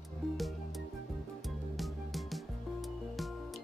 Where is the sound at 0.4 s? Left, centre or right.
Centre.